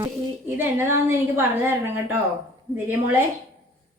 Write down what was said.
ഇതെന്നതാന്ന് എനിക്ക് പറഞ്ഞു തരണം കേട്ടോ ദിര്യ മോളെ.